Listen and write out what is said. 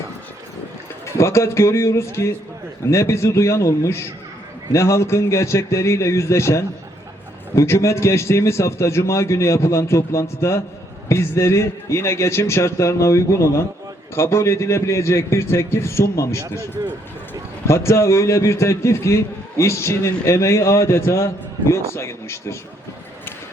Fakat görüyoruz ki ne bizi duyan olmuş, ne halkın gerçekleriyle yüzleşen, hükümet geçtiğimiz hafta Cuma günü yapılan toplantıda bizleri yine geçim şartlarına uygun olan kabul edilebilecek bir teklif sunmamıştır. Hatta öyle bir teklif ki işçinin emeği adeta yok sayılmıştır.